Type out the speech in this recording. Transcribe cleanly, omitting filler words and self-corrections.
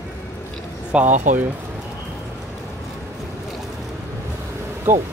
花墟。Go！